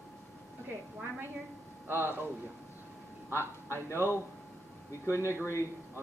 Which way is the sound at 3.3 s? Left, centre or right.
Left.